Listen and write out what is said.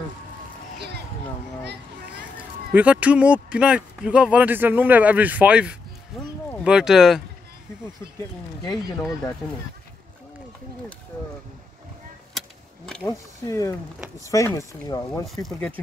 You know, We got two more, you know, we got volunteers that normally have average 5. No, but people should get engaged and all that, isn't it? So the thing is, once it's famous, you know, once people get to